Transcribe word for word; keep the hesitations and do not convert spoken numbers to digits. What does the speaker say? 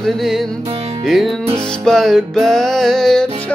In, inspired by a